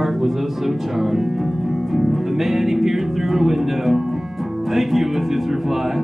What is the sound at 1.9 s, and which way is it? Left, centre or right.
Speech, centre.